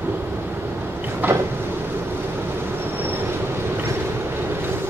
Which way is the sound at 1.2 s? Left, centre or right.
Right.